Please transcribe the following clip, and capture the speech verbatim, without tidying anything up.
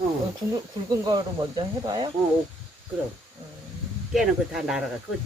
어, 굵, 굵은 거로 먼저 해봐요? 어, 어, 그럼. 음. 깨는 거 다 날아가. 그.